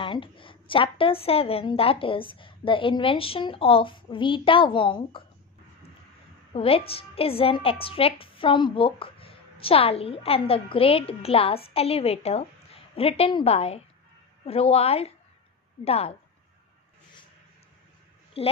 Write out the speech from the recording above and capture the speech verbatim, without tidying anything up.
And chapter seven, that is the invention of Vita Wonk, which is an extract from book Charlie and the Great Glass Elevator, written by Roald Dahl.